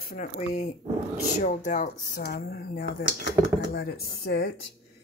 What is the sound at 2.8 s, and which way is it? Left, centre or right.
Speech, left.